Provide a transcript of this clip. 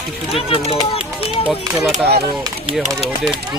শিশুদের জন্য পথ চলাটা আরও ইয়ে হবে, ওদের।